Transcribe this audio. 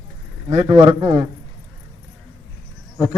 నేటి వరకు.